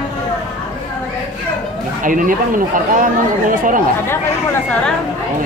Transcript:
Ayunannya pang menukar kah, maulah sorang kah? Ada, kami maulah sorang. Oh.